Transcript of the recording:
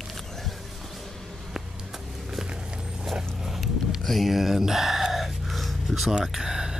And looks like